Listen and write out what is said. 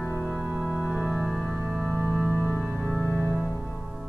(no speech)